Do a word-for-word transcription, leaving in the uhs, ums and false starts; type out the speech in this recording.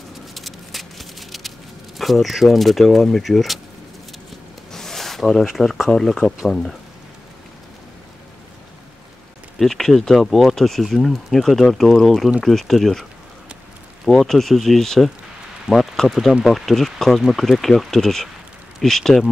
Kar şu anda devam ediyor. Araçlar karla kaplandı. Bir kez daha bu atasözünün ne kadar doğru olduğunu gösteriyor. Bu atasözü ise Mart kapıdan baktırır, kazma kürek yaktırır. İşte.